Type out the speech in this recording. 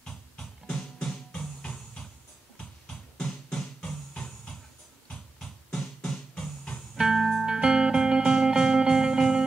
(no speech)